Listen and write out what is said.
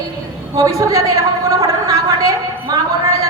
ভবিষ্যতে যাতে এরকম কোনো ঘটনা না ঘটে, মা বোনেরা।